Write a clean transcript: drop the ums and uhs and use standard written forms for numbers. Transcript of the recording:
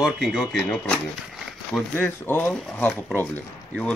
Working okay, no problem. But this all have a problem. You will.